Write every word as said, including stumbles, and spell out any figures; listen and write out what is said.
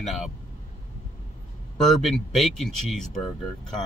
A bourbon bacon cheeseburger.